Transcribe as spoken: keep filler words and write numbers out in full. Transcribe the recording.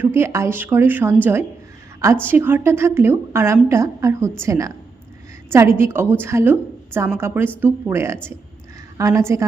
ঢুকে আয়েশ করে সঞ্জয়, আজ সে ঘরটা থাকলেও আরামটা আর হচ্ছে না। চারিদিক অগোছালো, জামা কাপড়ের স্তূপ পড়ে আছে, আনাচে।